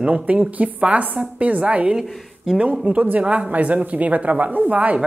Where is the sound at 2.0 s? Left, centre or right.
Centre.